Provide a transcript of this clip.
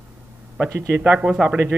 પછી ચેતાકોષ આપણે જોઈએ.